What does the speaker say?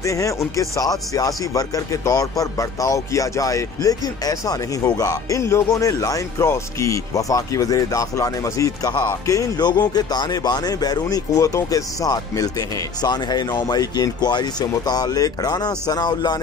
हैं, उनके साथ सियासी वर्कर के तौर पर बर्ताव किया जाए, लेकिन ऐसा नहीं होगा। इन लोगों ने लाइन क्रॉस की। वफाकी वज़ीर दाखिला ने मजीद कहा कि इन लोगों के ताने बाने बैरूनी कुव्वतों के साथ मिलते हैं। सानहे 9 मई की इंक्वायरी से मुताल्लिक राना सनाउल्लाह ने।